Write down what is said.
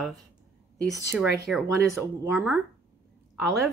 These two right here. One is a warmer olive.